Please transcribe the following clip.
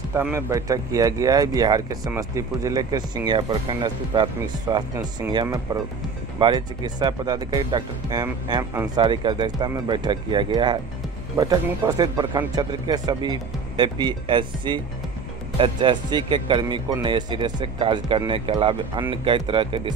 में बैठक किया गया है। बिहार के समस्तीपुर जिले के सिंघिया प्रखंड स्थित प्राथमिक स्वास्थ्य केंद्र सिंघिया में प्रभारी चिकित्सा पदाधिकारी डॉक्टर MM अंसारी की अध्यक्षता में बैठक किया गया है। बैठक में उपस्थित प्रखंड क्षेत्र के सभी APSC HSC के कर्मी को नए सिरे से कार्य करने के अलावा अन्य कई तरह के।